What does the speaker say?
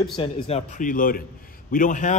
Gibson is now preloaded. We don't have